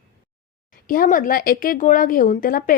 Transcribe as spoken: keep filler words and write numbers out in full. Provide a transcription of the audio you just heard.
ह्यामधला एक एक गोळा घेऊन त्याला.